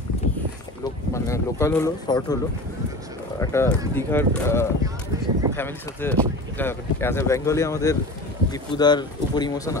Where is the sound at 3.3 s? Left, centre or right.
Centre.